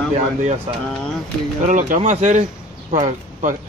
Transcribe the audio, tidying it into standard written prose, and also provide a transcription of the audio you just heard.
De ande ya sabe. Ah, sí, ya sé. Pero lo que vamos a hacer es pa